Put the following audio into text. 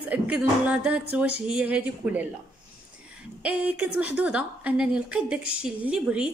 نتأكد من la date واش هي هذيك ولا لا. كنت محظوظة انني لقيت داكشي اللي بغيت.